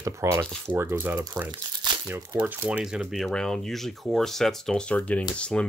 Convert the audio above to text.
The product before it goes out of print. You know, Core 20 is going to be around. Usually core sets don't start getting slim.